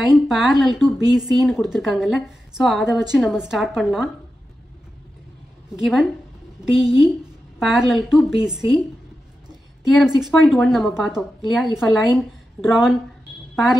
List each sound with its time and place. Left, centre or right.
0.0 s speech: centre
5.8 s a woman's voice: centre
9.9 s speech: centre